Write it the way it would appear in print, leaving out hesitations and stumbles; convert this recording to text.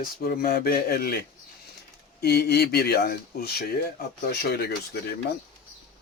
Casper MB50 EE1 yani bu şeyi. Hatta şöyle göstereyim ben.